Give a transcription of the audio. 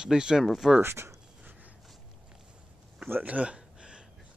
December 1st. But